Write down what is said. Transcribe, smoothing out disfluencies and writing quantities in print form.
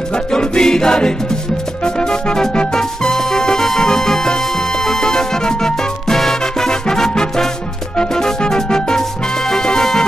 Nunca te olvidaré.